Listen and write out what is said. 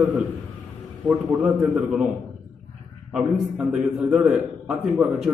ஓட்டு போட்டு தான் தேர்ந்தெடுக்கணும் அப்படின்னு அந்த இதோட அதிமுக கட்சியோட.